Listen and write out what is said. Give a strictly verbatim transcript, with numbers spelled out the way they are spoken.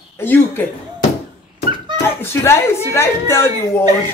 You can. Should I should I tell the world?